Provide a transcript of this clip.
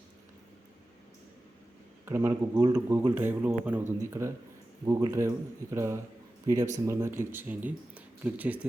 ఇక్కడ మనకు గూగుల్ డ్రైవ్లో ఓపెన్ అవుతుంది. ఇక్కడ గూగుల్ డ్రైవ్, ఇక్కడ PDF symbol మీద క్లిక్ చేయండి. క్లిక్ చేస్తే.